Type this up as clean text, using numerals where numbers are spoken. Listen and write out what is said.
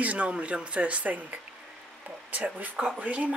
These are normally done first thing, but we've got really